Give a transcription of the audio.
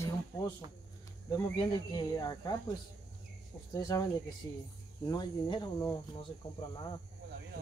Un pozo. Vemos bien de que acá, pues, ustedes saben de que si no hay dinero no se compra nada.